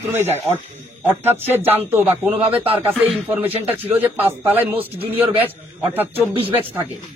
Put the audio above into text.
যায়। অর্থাৎ সে জানতো বা কোনোভাবে তার কাছে এই ইনফরমেশনটা ছিল যে পাঁচতলায় most junior batch অর্থাৎ 24 ব্যাচ থাকে।